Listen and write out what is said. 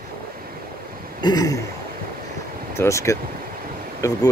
Troszkę w górę.